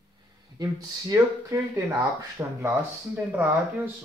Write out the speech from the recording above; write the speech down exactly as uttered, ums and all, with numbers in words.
Im Zirkel den Abstand lassen, den Radius.